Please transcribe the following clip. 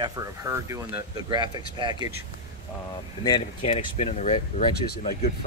Effort of her doing the graphics package, the man mechanic spinning the wrenches, and my good friend.